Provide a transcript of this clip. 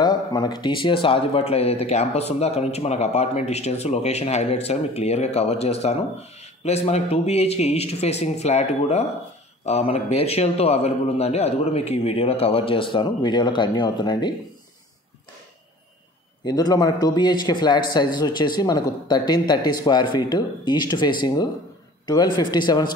మనకి టీసీఎస్ ఆదిబట్ల ఏదైతే క్యాంపస్ ఉందో అక్కడ నుంచి మనకు apartment distance, location highlights అని మీకు క్లియర్గా కవర్ చేస్తాను. ప్లస్ మనకి 2 BHK east facing flat కూడా మనకు బేర్షెల్తో అవైలబుల్ ఉందండి. అది కూడా మీకు ఈ వీడియోలో కవర్ చేస్తాను. వీడియోలో కంటిన్యూ అవుతుందండి. ఇందులో మనకు 2 BHK flat sizes వచ్చేసి మనకు 1330 square feet east facing, 1257.